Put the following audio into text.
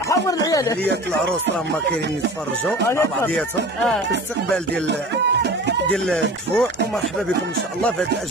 حور العيال. هي العروس راهم كاينين يتفرجوا مع بعضياتهم في الاستقبال ديال الدفوع، ومرحبا بكم ان شاء الله في هذه.